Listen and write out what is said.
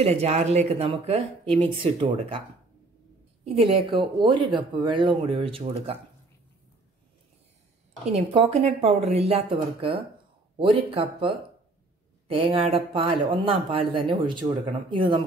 ജാറിലേക്ക് നമുക്ക് ഈ മിക്സ് ഇട്ട് കൊടുക്കാം. ഇതിലേക്ക് 1 കപ്പ് വെള്ളവും കൂടി ഒഴിച്ചു കൊടുക്കാം. ഇനി കോക്കനട്ട് പൗഡർ ഇല്ലാത്തവർക്ക് 1 കപ്പ് തേങ്ങയുടെ പാൽ, ഒന്നാം പാൽ തന്നെ ഒഴിച്ചു കൊടുക്കണം. ഇത്.